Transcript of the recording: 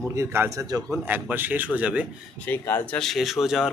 মুরগির কালচার যখন একবার শেষ হয়ে যাবে, সেই কালচার শেষ হয়ে যাওয়ার